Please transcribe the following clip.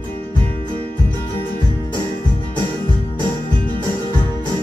(no speech)